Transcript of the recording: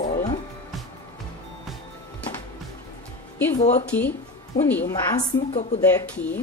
E vou aqui unir o máximo que eu puder aqui.